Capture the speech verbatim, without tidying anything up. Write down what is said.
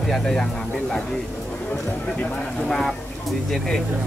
Ada yang ngambil lagi. Di mana? Cuma di J N E.